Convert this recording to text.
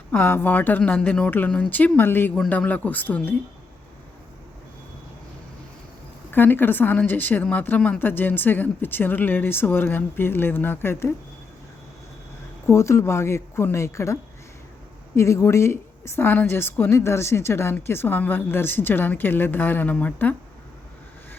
ఆ వాటర్ నంది నోట్ల నుంచి మళ్ళీ గుండంలోకి వస్తుంది. కానీ ఇక్కడ స్నానం చేసేది మాత్రం అంతా జెంట్సే కనిపించారు, లేడీస్ ఎవరు కనిపించలేదు నాకైతే. కోతులు బాగా ఎక్కువ ఉన్నాయి ఇక్కడ. ఇది గుడి స్నానం చేసుకొని దర్శించడానికి, స్వామివారిని దర్శించడానికి వెళ్ళే దారి అన్నమాట.